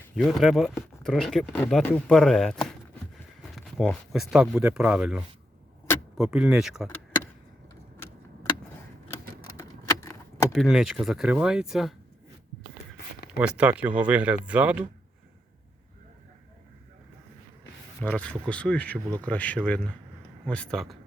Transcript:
Його треба трошки подати вперед. О, ось так буде правильно. Попільничка. Попільничка закривається. Ось так його вигляд ззаду. Зараз фокусую, щоб було краще видно. Ось так.